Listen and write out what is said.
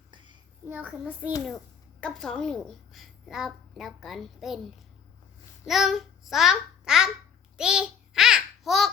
ยกขึ้นมาสี่นิ้วกับสองนิ้ว นับกันเป็น หนึ่ง สอง สาม สี่ ห้า หก